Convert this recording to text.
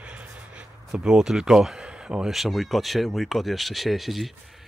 To było tylko... O, jeszcze mój kot jeszcze się siedzi.